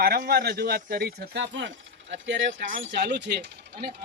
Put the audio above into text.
વારંવાર રજૂઆત કરી છતાં પણ અત્યારે કામ ચાલુ છે અને.